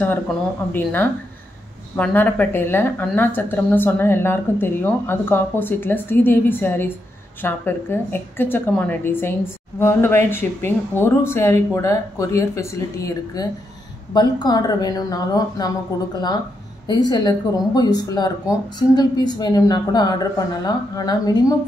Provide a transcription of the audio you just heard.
இருக்கணும் அப்படின்னா வண்ணாரப்பேட்டையில் அண்ணா சத்திரம்னு சொன்னால் எல்லாருக்கும் தெரியும். அதுக்கு ஆப்போசிட்டில் ஸ்ரீதேவி சாரீஸ் ஷாப் இருக்குது. எக்கச்சக்கமான designs, world wide shipping, ஒரு சேரீ கூட கொரியர் ஃபெசிலிட்டி இருக்குது. பல்க் ஆர்டர் வேணும்னாலும் நம்ம கொடுக்கலாம். ரீசேலருக்கு ரொம்ப யூஸ்ஃபுல்லாக இருக்கும். சிங்கிள் பீஸ் வேணும்னா கூட ஆர்டர் பண்ணலாம். ஆனால் மினிமம்